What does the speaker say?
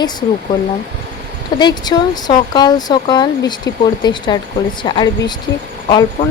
শুরু করলাম। তো দেখছো সকাল সকাল বৃষ্টি পড়তে স্টার্ট করেছে, আর বৃষ্টি অল্প।